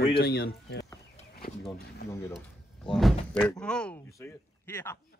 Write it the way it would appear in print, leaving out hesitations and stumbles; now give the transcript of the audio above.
10. Yeah. You gonna get a line? There. Whoa. You see it? Yeah.